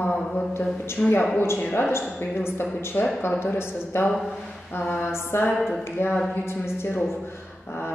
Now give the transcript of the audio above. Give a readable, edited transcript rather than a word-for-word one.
Вот почему я очень рада, что появился такой человек, который создал сайт для бьюти-мастеров.